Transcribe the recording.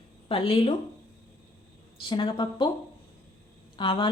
పల్లీలు, శనగపప్పు, ఆవాలు.